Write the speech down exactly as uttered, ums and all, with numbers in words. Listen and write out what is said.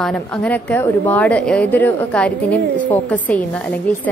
അങ്ങനെയൊക്കെ ഒരുപാട് ഏതൊരു കാര്യത്തിനെയും ഫോക്കസ് ചെയ്യുന്ന അല്ലെങ്കിൽ.